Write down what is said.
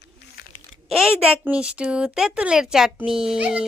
এই দেখ মিষ্টু, তেঁতুলের চাটনি।